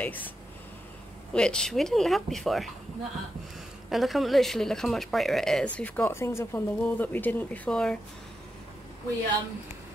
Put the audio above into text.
Which we didn't have before. Nuh-uh. And look how much brighter it is. We've got things up on the wall that we didn't before. We